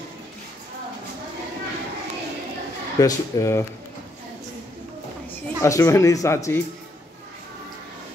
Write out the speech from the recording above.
Ashwini Sanchi.